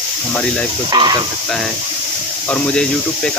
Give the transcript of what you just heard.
हमारी लाइफ को चेंज कर सकता है। और मुझे यूट्यूब पे।